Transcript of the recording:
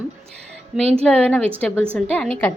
మీ ఇంట్లో ఏమైనా వెజిటేబుల్స్ ఉంటే అన్నీ కట్.